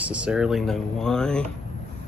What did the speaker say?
Necessarily know why.